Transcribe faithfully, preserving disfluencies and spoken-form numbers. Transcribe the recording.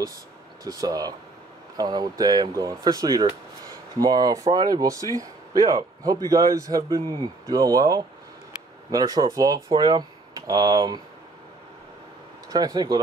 Just, uh, I don't know what day I'm going officially, either tomorrow or Friday, we'll see. But yeah, hope you guys have been doing well. Another short vlog for you. Um, trying to think what